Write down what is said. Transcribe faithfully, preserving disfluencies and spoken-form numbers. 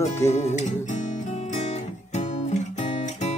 Looking.